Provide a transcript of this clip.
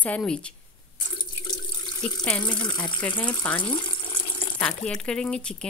Sandwich. एक pan में हम ऐड कर रहे हैं पानी, साथ ही ऐड करेंगे चिकन।